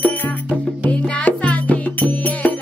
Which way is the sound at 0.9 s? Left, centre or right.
Left.